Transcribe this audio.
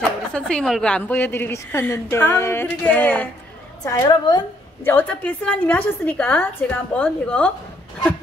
우리 선생님 얼굴 안 보여드리고 싶었는데. 아우, 그러게. 네. 자, 여러분 이제 어차피 승아님이 하셨으니까 제가 한번 이거.